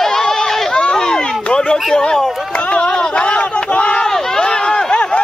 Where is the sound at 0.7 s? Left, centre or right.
Centre.